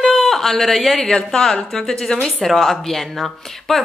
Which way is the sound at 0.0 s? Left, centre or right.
Centre.